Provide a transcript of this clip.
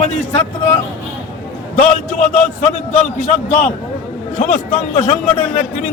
ছাত্র দল, যুব দল, শ্রমিক দল, কৃষক দল, সমস্ত অঙ্গ সংগঠনের নেতৃবৃন্দ।